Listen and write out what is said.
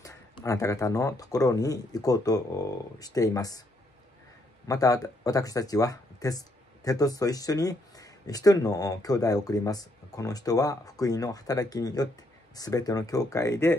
あなた方のところに行こうとしています。また私たちはテトスと一緒に一人の兄弟を送ります。この人は福音の働きによってすべての教会で